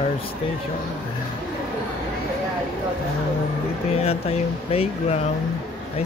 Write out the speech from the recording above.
Station. Dito yata yung playground. Ay,